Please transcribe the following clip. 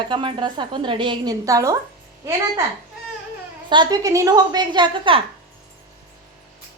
ಜಳಕ ಮಾಡಿ ಡ್ರೆಸ್ ಹಾಕೊಂಡು ರೆಡಿಯಾಗಿ ನಿಂತಾಳು. ಏನಂತ ಸಾತ್ವಿಕ, ನೀನು ಹೋಗ್ಬೇಕು ಜಳಕಕ್ಕ.